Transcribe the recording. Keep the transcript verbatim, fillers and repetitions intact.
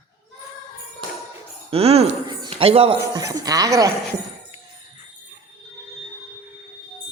అయ్యి బాబా, ఆగరా.